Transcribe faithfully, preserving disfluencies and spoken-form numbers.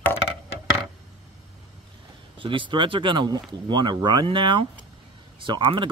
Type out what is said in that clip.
So these threads are gonna wanna run now. So I'm gonna go.